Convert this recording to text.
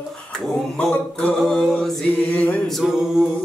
Umokozi.